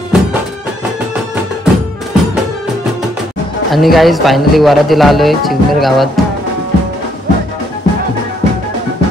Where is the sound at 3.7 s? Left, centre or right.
Centre.